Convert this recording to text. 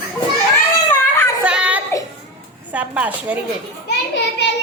7. શાબાશ, very good.